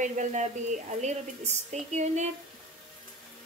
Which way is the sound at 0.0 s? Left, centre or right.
Right.